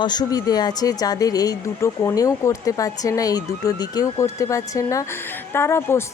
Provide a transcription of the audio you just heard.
অসুবিধে আছে, যাদের এই দুটো কোণেও করতে পারছে না, এই দুটো দিকেও করতে পারছে না, তারা।